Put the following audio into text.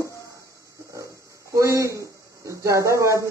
कोई ज़्यादा बात।